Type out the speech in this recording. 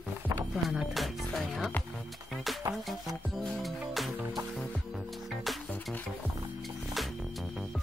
또 하나 들어있어요.